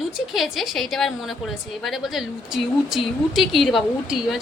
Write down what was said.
লুচি খেয়েছে সেইটা আবার মনে পড়েছে, এবারে বলছে লুচি উচি উটি কি রে বাবা উটি, মানে।